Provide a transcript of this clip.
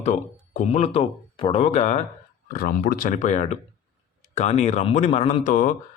కొమ్ములతో పొడవగా రంభుడు చనిపోయాడు. కానీ రంభుని మరణంతో